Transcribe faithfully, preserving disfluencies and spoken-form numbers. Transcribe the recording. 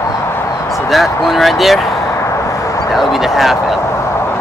So that one right there, that will be the half L.